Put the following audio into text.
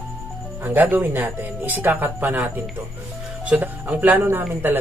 Ang gagawin natin is ika-cut pa natin to. So, ang plano namin talaga